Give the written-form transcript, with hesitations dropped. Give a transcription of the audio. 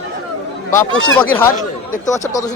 বা পশু পাখির হাট। দেখতে পাচ্ছেন কত।